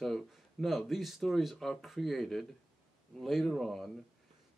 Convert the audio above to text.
So, no, these stories are created later on.